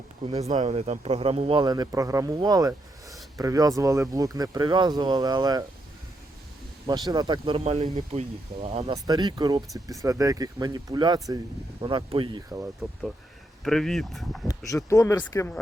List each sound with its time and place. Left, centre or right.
0.3 s speech: right
6.8 s speech: centre
13.7 s speech: centre
14.7 s speech: centre